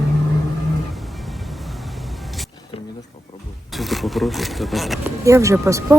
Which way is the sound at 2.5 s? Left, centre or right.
Centre.